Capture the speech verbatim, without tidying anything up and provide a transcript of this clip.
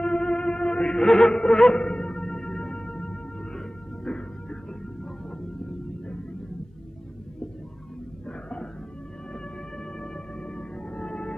Ridete.